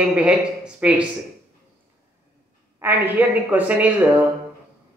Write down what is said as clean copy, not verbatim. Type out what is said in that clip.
Kmph speeds. And here the question is,